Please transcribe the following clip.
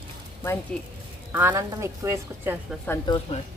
మంచి ఆనందం ఎక్కువ వేసుకొచ్చేస్తుంది, సంతోషం.